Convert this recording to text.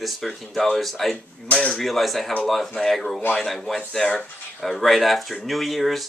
This $13. I might have realized I have a lot of Niagara wine. I went there right after New Year's.